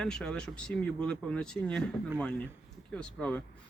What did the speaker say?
Менше, але щоб сім'ї були повноцінні, нормальні. Такі ось справи.